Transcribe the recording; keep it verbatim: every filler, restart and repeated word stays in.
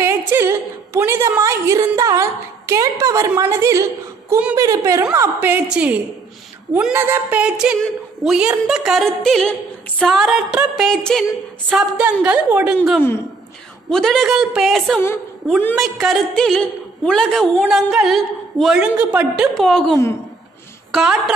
பேச்சில் புனிதமாய் இருந்தால் கேட்பவர் மனதில் கும்பிடு பெறும் அப்பேச்சு. உன்னத பேச்சின் உயர்ந்த கருத்தில் சாரற்ற பேச்சின் சப்தங்கள் ஒடுங்கும். உதடுகள் பேசும் உண்மை கருத்தில் உலக ஊனங்கள் ஒழுங்குபட்டு போகும். காற்று.